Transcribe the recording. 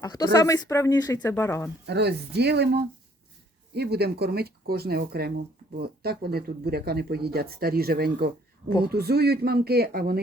А хто самий справніший, це баран. Розділимо і будемо кормити кожне окремо. Бо так вони тут буряка не поїдять. Старі живенько умутузують мамки, а вони.